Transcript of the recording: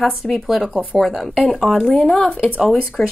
Has to be political for them. And oddly enough, it's always Christian.